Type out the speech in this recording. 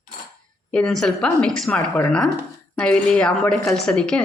ಇದನ್ನು ಸ್ವಲ್ಪ ಮಿಕ್ಸ್ ಮಾಡ್ಕೊಳ್ಳೋಣ. ನಾವಿಲ್ಲಿ ಆಂಬೋಡೆ ಕಲಸೋದಕ್ಕೆ.